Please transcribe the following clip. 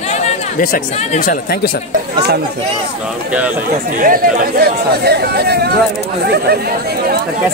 बेशक सर, इंशाल्लाह। Thank you sir. अस्सलाम वालेकुम सर। क्या हाल है? सर।